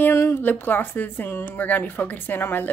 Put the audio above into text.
Lip glosses, and we're gonna be focusing on my lip.